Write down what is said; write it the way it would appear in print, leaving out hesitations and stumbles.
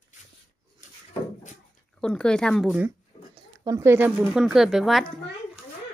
คนเคยทำบุญ คนเคยทำบุญ คนเคยไปวัด